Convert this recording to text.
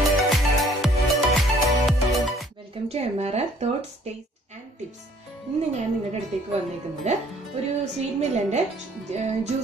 Welcome to MRR thoughts taste and tips. ഇന്ന് ഞാൻ നിങ്ങളുടെ അടുത്തേക്ക് വന്നേക്കുന്നത് ഒരു സ്വീറ്റ് മില്ലന്റെ ജ്യൂസ്.